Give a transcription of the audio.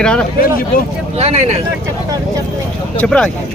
చెప్పురా.